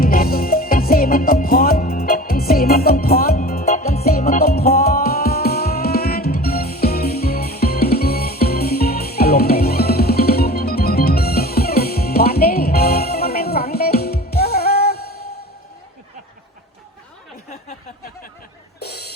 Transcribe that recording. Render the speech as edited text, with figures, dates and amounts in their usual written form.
จังสี่มันต้องถอนจังสี่มันต้องถอนจังสี่มันต้องถอน อารมณ์ไหน ถอนดิมันเป็นฝังดิ